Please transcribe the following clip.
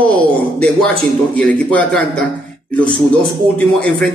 De Washington y el equipo de Atlanta, sus dos últimos enfrentamientos.